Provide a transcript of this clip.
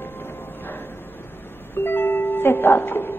Saya takut.